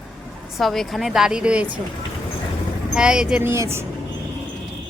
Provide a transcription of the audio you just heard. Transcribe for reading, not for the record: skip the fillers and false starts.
সব এখানে দাঁড়িয়ে রয়েছে। হ্যাঁ, এই যে নিয়েছি।